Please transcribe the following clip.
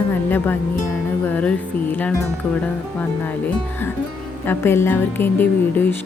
നല്ല ഭംഗിയാണ്, വേറൊരു ഫീലാണ് നമുക്കിവിടെ വന്നാൽ. അപ്പോൾ എല്ലാവർക്കും എന്റെ വീഡിയോ.